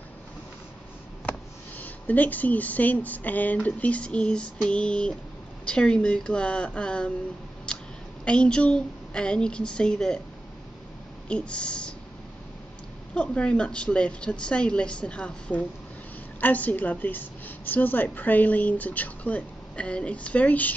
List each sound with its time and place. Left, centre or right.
1.8 s a woman's voice: left
8.3 s speech: centre
11.2 s speech: centre
13.1 s a woman's voice: centre